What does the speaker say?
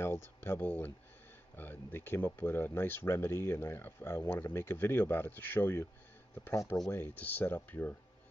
Pebble, and they came up with a nice remedy, and I wanted to make a video about it to show you the proper way to set up your